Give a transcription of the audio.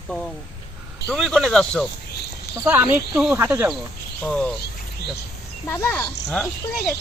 তুমি কোনে যাচ্ছ? চাচা, আমি একটু হাটে যাব। ও, ঠিক আছে। বাবা, হ্যাঁ? স্কুলে।